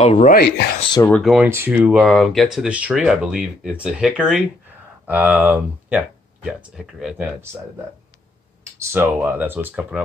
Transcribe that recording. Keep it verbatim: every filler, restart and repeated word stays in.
All right, so we're going to um, get to this tree. I believe it's a hickory. Um, yeah, yeah, it's a hickory. I think I decided that. So uh, that's what's coming up.